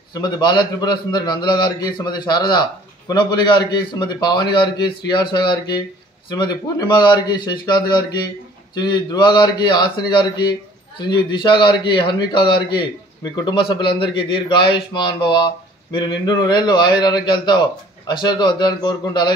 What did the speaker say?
శ్రీమతి బాల త్రిపుర సుందరి నందుల గారికి, శ్రీమతి శారద కునపులి గారికి, శ్రీమతి పావని గారికి, శ్రీహర్ష గారికి, శ్రీమతి పూర్ణిమ గారికి, శశికాంత్ గారికి, చిరంజీవి ధ్రువ గారికి, హాసిని గారికి, చిరంజీవి దిశ గారికి, హన్విక గారికి, మీ కుటుంబ సభ్యులందరికీ దీర్ఘాయుష్మాన్ భవ. మీరు నిండు నూరేళ్ళు ఆయురారోగ్యాలతో అశ్వతో వద్దని కోరుకుంటూ అలాగే.